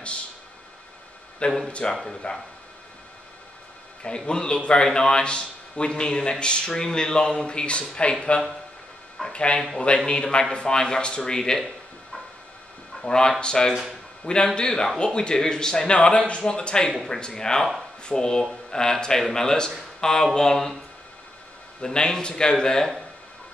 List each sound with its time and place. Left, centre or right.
1.4 s a man's voice: left
4.3 s a man's voice: left
13.0 s a man's voice: centre
21.8 s a man's voice: centre